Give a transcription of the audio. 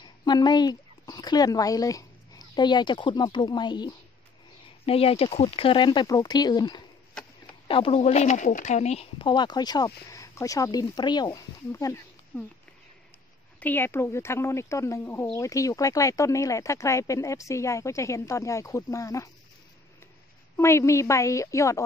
มันไม่เคลื่อนไหวเลย เดี๋ยวยายจะขุดมาปลูกใหม่อีก เดี๋ยวยายจะขุดเคอร์เรนไปปลูกที่อื่น เอาบลูเบอร์รี่มาปลูกแถวนี้ เพราะว่าเขาชอบดินเปรี้ยวเพื่อน ที่ยายปลูกอยู่ทางโน้นอีกต้นหนึ่งโอ้โหที่อยู่ใกล้ๆต้นนี้แหละ ถ้าใครเป็น FC ยายก็จะเห็นตอนยายขุดมาเนาะ ไม่มีใบยอด